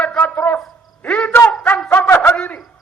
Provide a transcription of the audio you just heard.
Mereka terus hidupkan sampai hari ini.